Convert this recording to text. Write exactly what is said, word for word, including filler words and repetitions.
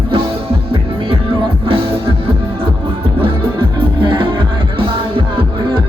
เป็นเมียหลวงไม่ แก่ง่ายกันตายอยากเลือก